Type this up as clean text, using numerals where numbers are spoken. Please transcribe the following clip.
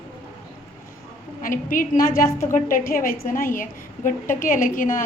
आणि पीठ ना जास्त घट्ट ठेवायचं नाही आहे, घट्ट केलं की ना.